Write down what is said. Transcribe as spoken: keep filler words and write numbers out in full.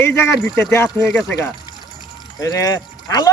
এই জায়গার ভিতরে দেয়াত হয়ে গেছে গা। রে।